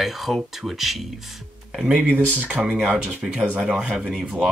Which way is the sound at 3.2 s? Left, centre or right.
Centre.